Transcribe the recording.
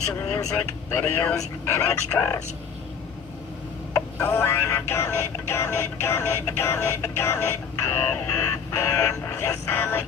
Music, videos, and extras. Oh, I'm a gummy, gummy, gummy, gummy, gummy, gummy bear. Yes, I'm a